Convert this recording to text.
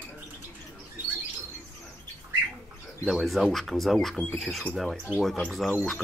Давай за ушком почешу, давай. Ой, как за ушком.